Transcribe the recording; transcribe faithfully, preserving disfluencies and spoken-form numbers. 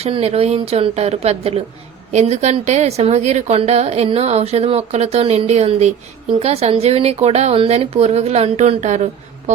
నిర్వహించి ఉంటారు పెద్దలు. ఎందుకంటే సింహగిరి కొండ ఎన్నో ఔషధ మొక్కలతో నిండి ఉంది. ఇంకా సంజీవిని కూడా ఉందని పూర్వీకులు అంటూ ఉంటారు.